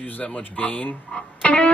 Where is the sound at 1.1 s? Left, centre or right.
Left.